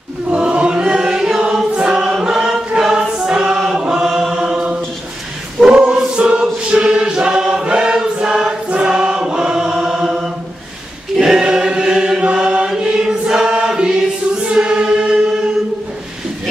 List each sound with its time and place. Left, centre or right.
0.3 s choir: right
3.5 s chant: centre
5.6 s choir: right
9.8 s chant: centre
11.1 s choir: centre